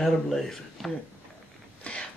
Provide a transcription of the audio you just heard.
Herbeleven.